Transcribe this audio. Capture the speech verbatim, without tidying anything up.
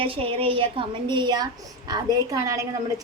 Share ചെയ്യുക, comment ചെയ്യുക. അതേ കാണുകയാണെങ്കിൽ നമ്മുടെ.